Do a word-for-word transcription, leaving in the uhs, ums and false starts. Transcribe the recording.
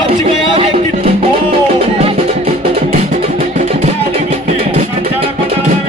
बच गया लेकिन ओ. संचालक मंडळाला.